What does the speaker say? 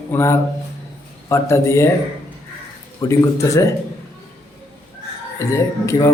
ওনার পাটটা দিয়ে পুটিং করতেছে। এই যে কীভাবে।